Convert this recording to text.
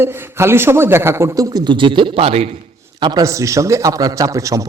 খালি সময় দেখা করতেও কিন্তু যেতে পারেন। আপনার স্ত্রীর সঙ্গে আপনার চাপের সম্পর্ক।